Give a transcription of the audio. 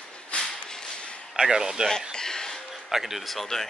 I got all day. I can do this all day.